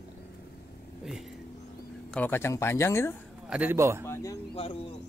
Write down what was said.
Wih. Kalau kacang panjang itu ada di bawah? Panjang baru.